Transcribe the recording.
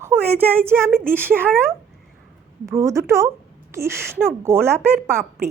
হয়ে যায় যে আমি দিশেহারা। ভ্রু দুটো কৃষ্ণ গোলাপের পাপড়ি।